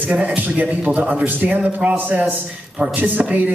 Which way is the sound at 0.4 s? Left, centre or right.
Right.